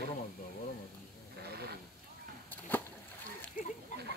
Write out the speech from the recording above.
বড় মাছ দাও, বড় মাছ।